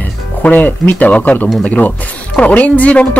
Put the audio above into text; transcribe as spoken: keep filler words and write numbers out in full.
これ見たらわかると思うんだけど、このオレンジ色のと